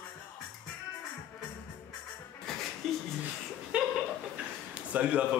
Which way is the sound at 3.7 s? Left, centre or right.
Centre.